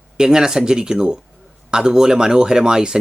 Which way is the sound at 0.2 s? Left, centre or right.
Centre.